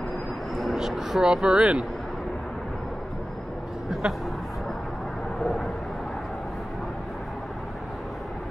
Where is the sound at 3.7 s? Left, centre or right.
Centre.